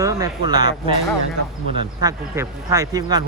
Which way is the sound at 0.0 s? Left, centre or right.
Centre.